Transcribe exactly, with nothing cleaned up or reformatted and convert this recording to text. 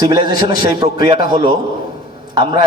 সিভিলাইজেশনের সেই প্রক্রিয়াটা হলো আমরা।